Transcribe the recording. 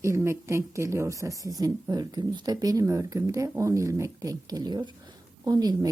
ilmek denk geliyorsa sizin örgünüzde, benim örgümde 10 ilmek denk geliyor. 10 ilmek.